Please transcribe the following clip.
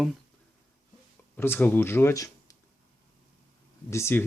Розгалуджувач DC.